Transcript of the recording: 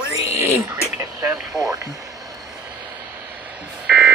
Creek and Sand Fork.